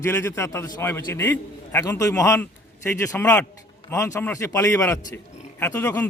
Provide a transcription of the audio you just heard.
জেলে যেতে আর তাদের সময় বেশি নেই। এখন তো ওই মহান সেই যে সম্রাট, মহান সম্রাট সে পালিয়ে বেড়াচ্ছে। এত যখন।